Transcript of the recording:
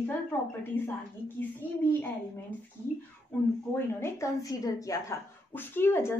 Properties आ गई किसी भी एलिमेंट्स की, उनको इन्होंने कंसीडर किया था। उसकी वजह।